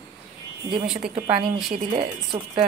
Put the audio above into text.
ডিমের সাথে একটু পানি মিশিয়ে দিলে স্যুপটা।